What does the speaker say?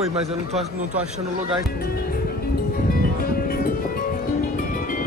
Mas eu não tô achando lugar.